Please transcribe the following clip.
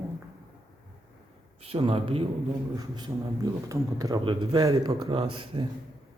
Все на біло, добре, що все на біло. Потім треба буде двері покрасити.